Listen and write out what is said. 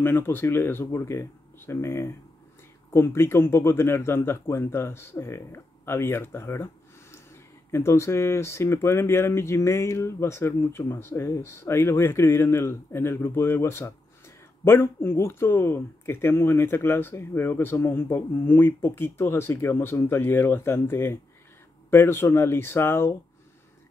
Menos posible eso porque se me complica un poco tener tantas cuentas abiertas, ¿verdad? Entonces, si me pueden enviar en mi Gmail, va a ser mucho más. Ahí les voy a escribir en el grupo de WhatsApp. Bueno, un gusto que estemos en esta clase. Veo que somos muy poquitos, así que vamos a hacer un taller bastante personalizado.